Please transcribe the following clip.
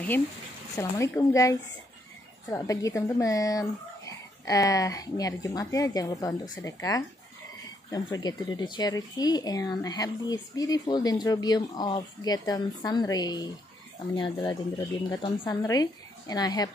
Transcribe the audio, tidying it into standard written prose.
Assalamualaikum guys. Selamat pagi teman-teman. Ini hari Jumat ya, jangan lupa untuk sedekah. Don't forget to do the charity. And I have this beautiful Dendrobium of Gaton Sunray. Namanya adalah Dendrobium Gaton Sunray. And I have